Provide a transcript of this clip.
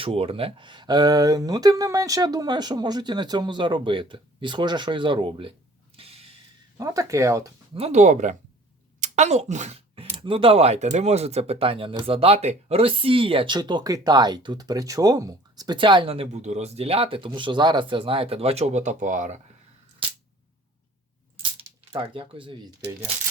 Чорне. Ну, тим не менше, я думаю, що можуть і на цьому заробити. І схоже, що і зароблять. Ну, таке от. Ну, добре. А ну давайте, не можу це питання не задати. Росія чи то Китай тут при чому? Спеціально не буду розділяти, тому що зараз це, знаєте, два чобота пара. Так, дякую за відповіді.